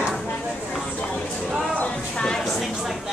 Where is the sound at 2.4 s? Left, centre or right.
Centre.